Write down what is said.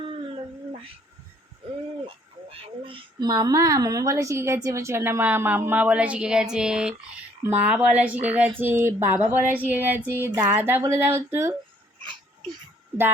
মামা মামা বলা শিখে গেছে আমার সোনা মা, মাম্মা বলা শিখে গেছে, মা বলা শিখে গেছে, বাবা বলা শিখে গেছে, দাদা বলে দাও একটু।